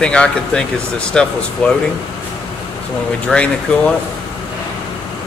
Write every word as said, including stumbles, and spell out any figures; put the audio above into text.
Thing I could think is this stuff was floating. So when we drain the coolant,